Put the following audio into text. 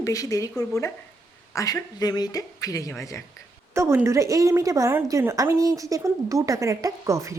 বেশি দেরি করব না, আসল রেমেডিতে ফিরে যাওয়া যাক। তো বন্ধুরা, এই রেমেডিটা বানানোর জন্য আমি নিয়েছি দেখুন 2 টাকার একটা কফির।